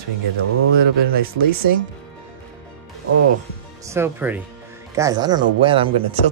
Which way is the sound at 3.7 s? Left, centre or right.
Centre.